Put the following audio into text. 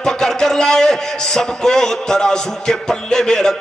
पकड़ कर लाए, सबको तराजू के पल्ले में रख।